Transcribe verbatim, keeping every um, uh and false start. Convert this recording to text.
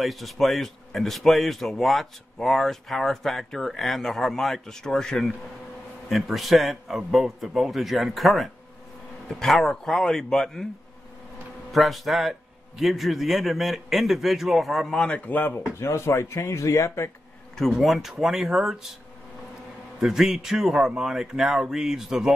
Displays and displays the watts, V A Rs, power factor, and the harmonic distortion in percent of both the voltage and current. The power quality button, press that, gives you the individual harmonic levels. You know, so I changed the epic to one twenty hertz. The V two harmonic now reads the voltage.